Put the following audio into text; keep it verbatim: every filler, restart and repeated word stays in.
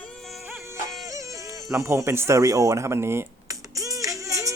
ลำโพงเป็นสเตอริโอนะครับอันนี้